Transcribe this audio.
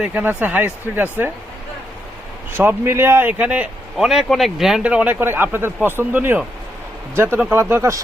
এখানে আছে high speed আছে, সব মিলিয়ে এখানে অনেক অনেক ব্র্যান্ডের অনেক অনেক আপনাদের পছন্দনীয় যত কালার দরকার।